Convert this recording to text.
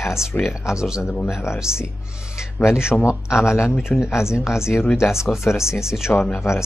هست روی ابزار زنده با محور C، ولی شما عملا می‌تونید از این قضیه روی دستگاه فرز CNC 4 محور.